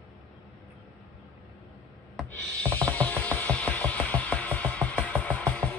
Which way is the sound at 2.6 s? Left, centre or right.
Left.